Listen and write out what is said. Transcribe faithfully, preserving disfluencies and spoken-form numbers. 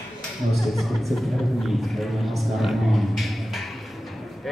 Most expensive cat of Meath, everyone else got it wrong.